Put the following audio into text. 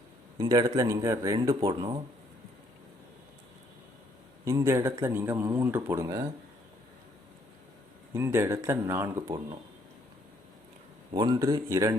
இந்த இடத்துல நீங்கள் 2 போடணும். இந்த இடத்துல நீங்கள் 3 போடுங்க. இந்த இடத்துல 4 போடணும். 1 2.